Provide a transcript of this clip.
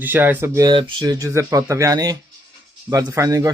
Dzisiaj sobie przy Giuseppe Ottaviani, bardzo fajny gość.